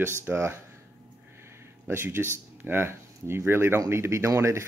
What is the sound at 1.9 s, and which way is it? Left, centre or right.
Speech, right.